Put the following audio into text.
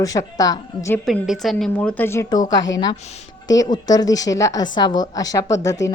शकता. जे पिंडीचं निमुळतं जे टोक आहे ना, ते उत्तर दिशेला असावं अशा पद्धतीनं.